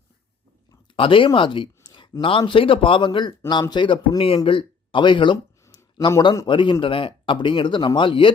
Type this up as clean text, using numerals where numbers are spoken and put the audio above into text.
அதே மாதிரி நாம் செய்த பாவங்கள், நாம் செய்த புண்ணியங்கள் அவைகளும் நம்முடன் வருகின்றன அப்படிங்கிறது நம்மால்.